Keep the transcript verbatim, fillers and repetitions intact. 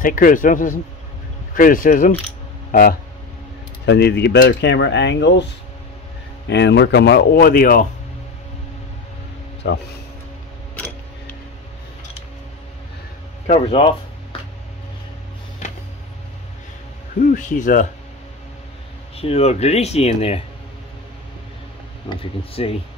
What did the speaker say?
Take criticism. Criticism. Uh, so I need to get better camera angles and work on my audio. So, covers off. Whew, she's a she's a little greasy in there. I don't know if you can see.